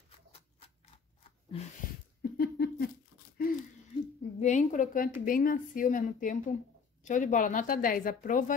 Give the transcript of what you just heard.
Bem crocante, bem macio ao mesmo tempo. Show de bola, nota 10, aprova.